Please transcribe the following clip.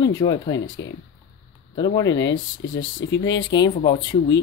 Enjoy playing this game. The other what it is, is just if you play this game for about 2 weeks.